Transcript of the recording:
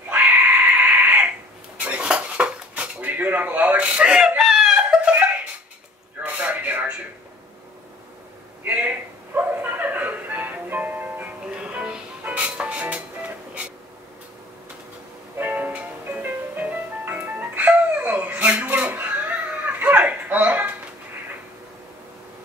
What are you doing, Uncle Alex? You're on crack again, aren't you? Yeah. Oh, so you wanna fight, huh?